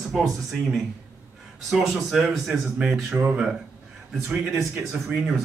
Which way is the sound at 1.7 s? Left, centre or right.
Centre.